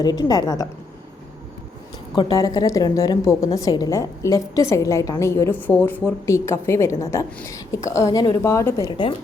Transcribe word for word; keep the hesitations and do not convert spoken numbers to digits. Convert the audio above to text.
കയറിയിട്ടുണ്ടായിരുന്നത്. കൊട്ടാരക്കര തിരുവനന്തപുരം പോകുന്ന സൈഡിൽ ലെഫ്റ്റ് സൈഡിലായിട്ടാണ് ഈ ഒരു four four tea cafe വരുന്നത്. ഞാൻ ഒരുപാട് പേരുടെ.